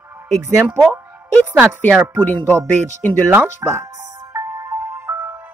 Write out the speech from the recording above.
Example, it's not fair putting garbage in the lunchbox.